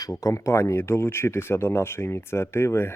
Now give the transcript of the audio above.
Компанії долучитися до нашої ініціативи.